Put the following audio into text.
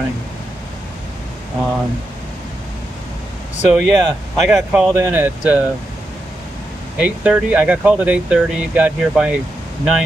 So yeah, I got called in at 8:30. I got called at 8:30, got here by 9.